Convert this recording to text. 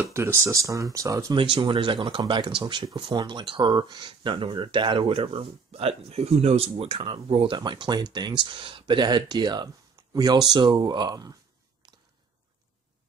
Through the system. So it makes you wonder, is that going to come back in some shape or form, like her not knowing her dad or whatever. Who knows what kind of role that might play in things. But we also